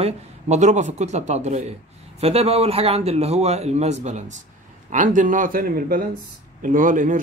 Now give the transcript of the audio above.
مضروبة في الكتلة بتاع ال dry air. فده بقى أول حاجة عندي اللي هو ال mass balance. عندي النوع تاني من ال balance اللي هو ال energy.